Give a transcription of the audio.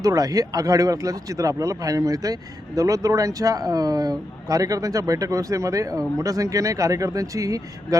दरोडा हे आघाडीवर असल्याचं चित्र आपल्याला पाहायला मिळतं आहे. दौलत दरोडा यांच्या कार्यकर्त्यांच्या बैठक व्यवस्थेमध्ये मोठ्या संख्येने कार्यकर्त्यांची ही.